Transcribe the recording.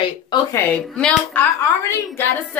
Okay, now I already got a